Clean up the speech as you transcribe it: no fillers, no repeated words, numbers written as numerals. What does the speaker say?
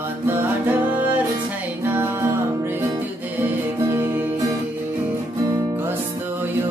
डर छैन मृत्युदेखि। कस्तो यो।